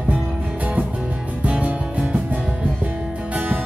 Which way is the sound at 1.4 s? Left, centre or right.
Right.